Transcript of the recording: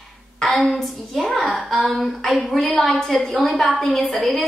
And yeah, I really liked it. The only bad thing is that it is